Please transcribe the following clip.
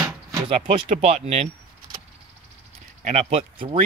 Because I pushed the button in and I put 3